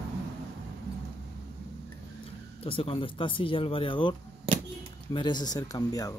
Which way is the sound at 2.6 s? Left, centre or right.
Left.